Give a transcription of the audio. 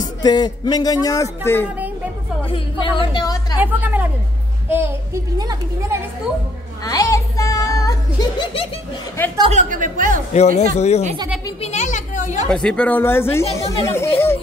Me engañaste. Ven, ven, por favor. Mejor de otra. Enfócamela bien. Pimpinela, Pimpinela, ¿eres tú? A esa. Es todo lo que me puedo. Y eso dijo. Esa es de Pimpinela, creo yo. Pues sí, pero lo hace. No me lo puedo.